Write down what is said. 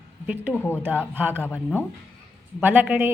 ಬಿಟ್ಟು ಹೋದ ಭಾಗವನ್ನು ಬಲಗಡೆ.